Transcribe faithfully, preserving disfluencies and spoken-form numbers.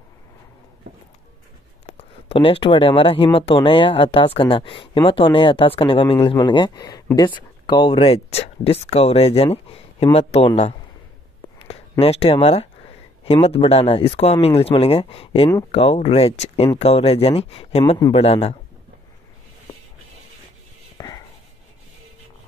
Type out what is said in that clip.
तो next word है हमारा हिम्मत होना या हताश करना। हिम्मत होना या हताश करने को हम इंग्लिश में बोलेंगे डिस्कवरेज। डिस्कवरेज यानी हिम्मत तोड़ना। नेक्स्ट है हमारा हिम्मत बढ़ाना। इसको हम इंग्लिश में बोलेंगे इनकरेज। इनकरेज यानी हिम्मत बढ़ाना।